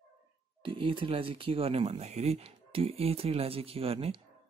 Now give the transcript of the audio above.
त्यो ए थ्रीलाई चाहिँ के गर्ने भन्दाखेरि, त्यो ए थ्रीलाई चाहिँ के गर्ने?